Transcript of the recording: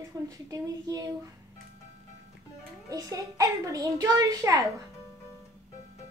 Just want to do with you. This is everybody enjoy the show.